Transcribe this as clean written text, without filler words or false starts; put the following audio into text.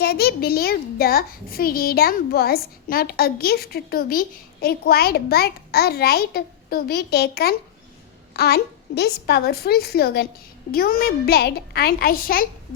Azadi believed the freedom was not a gift to be required but a right to be taken on this powerful slogan, "Give me blood and I shall